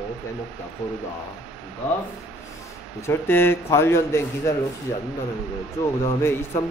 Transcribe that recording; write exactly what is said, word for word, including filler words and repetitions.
빼먹다, 거르다. 그러니까 절대 관련된 기사를 놓치지 않는다는 거였죠. 그 다음에 이십삼.